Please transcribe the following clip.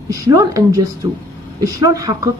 شلون أنجزتوا؟ شلون حققتوا؟